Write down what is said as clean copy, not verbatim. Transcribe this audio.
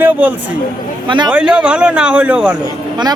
বলছি, মানে হইলেও ভালো, না হইলেও ভালো। মানে।